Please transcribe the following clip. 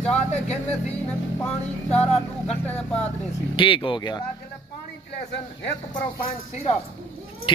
چا تے گھن ویسی، انہیں کوں پاݨی چارہ 2 گھنٹے دے بعد ݙیسی۔ ٹھیک ہو ڳیا۔ جیلے پاݨی پلیسن، ہک بروفین سیرپ۔